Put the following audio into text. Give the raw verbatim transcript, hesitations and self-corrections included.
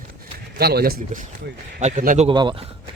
चालवायची असली तर. ऐकत नाही दोघं बाबा.